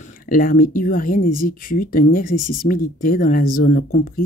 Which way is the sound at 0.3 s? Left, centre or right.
Left.